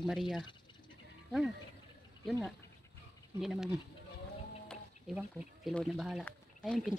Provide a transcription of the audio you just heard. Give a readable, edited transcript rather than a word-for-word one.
Maria. Ah, yun nga. Hindi naman, ewan ko, si Lord na bahala. Ayun, pinto.